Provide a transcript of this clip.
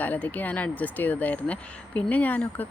തൽക്കാലത്തേക്ക് ഞാൻ അഡ്ജസ്റ്റ് ചെയ്തതായിരുന്നു. പിന്നെ ഞാനൊക്കെ.